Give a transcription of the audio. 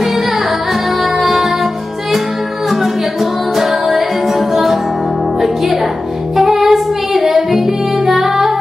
Soy el mundo porque el mundo de esos dos, cualquiera es mi debilidad.